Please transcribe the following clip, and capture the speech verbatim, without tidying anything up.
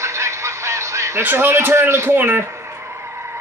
Dexter Holland turn to the corner.